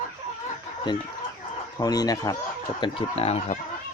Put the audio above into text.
เป็นเท่านี้นะครับพบกันคลิปหน้านะครับ